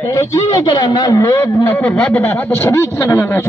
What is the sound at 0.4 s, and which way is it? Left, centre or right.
Speech, left.